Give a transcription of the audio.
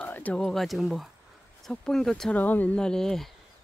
저거가 지금 뭐 석봉교처럼 옛날에.